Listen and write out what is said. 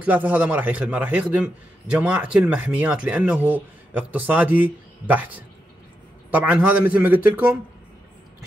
3 هذا ما راح يخدمه، راح يخدم جماعة المحميات لأنه اقتصادي بحت. طبعا هذا مثل ما قلت لكم.